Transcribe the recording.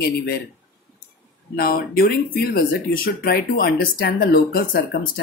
Anywhere. Now, during field visit, you should try to understand the local circumstances.